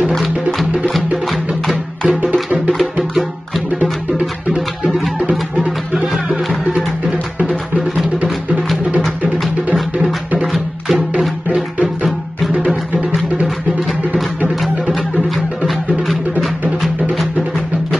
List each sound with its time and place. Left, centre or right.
0.2 s music: centre
7.4 s music: centre
10.4 s music: centre
11.5 s music: centre
14.5 s music: centre